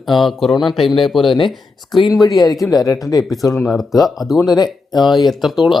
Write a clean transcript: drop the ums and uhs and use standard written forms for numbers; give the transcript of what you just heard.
Corona ടൈമിലെ പോലെ തന്നെ screen വഴിയായിരിക്കും ലാലേട്ടന്റെ എപ്പിസോഡ് നടത്തുക. അതുകൊണ്ട് തന്നെ എത്രത്തോളം